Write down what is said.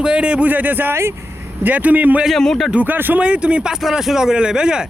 এটাই বুঝাইতে চাই যে তুমি এই যে মোড়টা ঢুকার সময় তুমি পাঁচতলা সোজা করে নেবে, বুঝলে?